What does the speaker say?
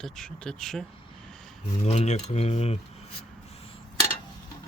T3, T3. No nie.